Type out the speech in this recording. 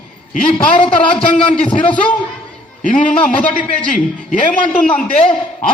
ఈ భారత రాజ్యాంగానికి శిరసు ఇల్లున్న మొదటి పేజీ ఏమంటుందంటే,